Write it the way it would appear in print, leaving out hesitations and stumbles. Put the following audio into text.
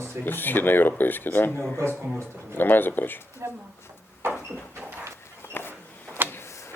Східноєвропейський, так? Східноєвропейського університету. Немає заперечень? Нема.